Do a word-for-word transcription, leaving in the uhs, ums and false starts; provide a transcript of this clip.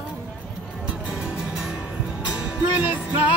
Thrill is gone.